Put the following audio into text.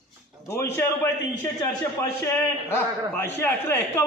200 रुपये, 300, 400, 500, 511, 51.